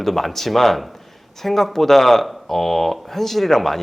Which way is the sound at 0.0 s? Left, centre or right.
Centre.